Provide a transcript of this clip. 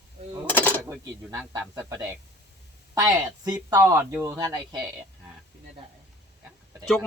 เออ โอ้ย ข้อยเคยกินอยู่ นางตำใส่ปลาแดก 80 ตอนอยู่เฮือนไอ้แขกฮะ เป็นอะไร ปลาแดก จก